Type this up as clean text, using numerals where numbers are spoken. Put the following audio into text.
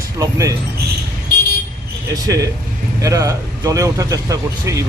লগ্নে এসে এরা জলে ওঠার চেষ্টা করছে।